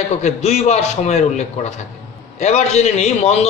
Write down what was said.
এককে দুইবার সময়ের উল্লেখ করা থাকে। এবার জেনে নিই মন্দ।